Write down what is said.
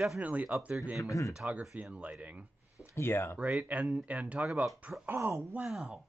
Definitely up their game with photography and lighting. Yeah. Right? And talk about, oh, wow.